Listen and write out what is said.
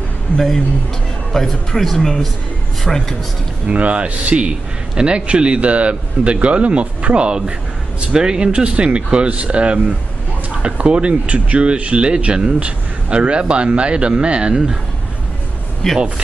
Named by the prisoners Frankenstein. I see. And actually, the Golem of Prague, it's very interesting because according to Jewish legend, a rabbi made a man of